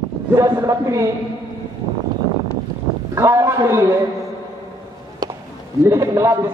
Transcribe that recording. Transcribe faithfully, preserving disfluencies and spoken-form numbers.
Jersey number three Khaira के लिए, लेकिन।